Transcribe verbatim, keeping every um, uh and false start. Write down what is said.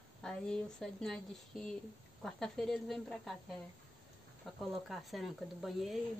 Aí o Sedney diz que quarta-feira ele vem pra cá, que é pra colocar a cerâmica do banheiro.